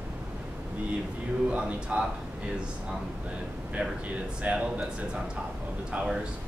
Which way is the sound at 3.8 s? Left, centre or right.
Centre.